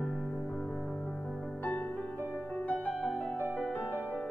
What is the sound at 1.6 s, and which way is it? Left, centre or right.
Music, left.